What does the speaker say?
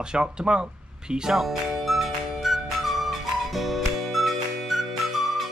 Y'all tomorrow. Peace out.